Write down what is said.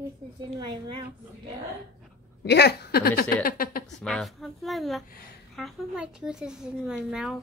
Tooth is in my mouth. Yeah. Let me see it. Smile. Half of my tooth is in my mouth.